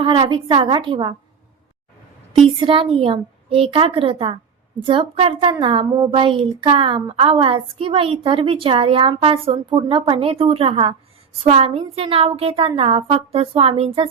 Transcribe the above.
ठराविक जागा ठेवा. तिसरा नियम, एकाग्रता. जप करताना मोबाईल, काम, आवाज किंवा इतर विचार यांपासून पूर्णपणे दूर राहा. स्वामींचे नाव घेताना फक्त स्वामींचंच.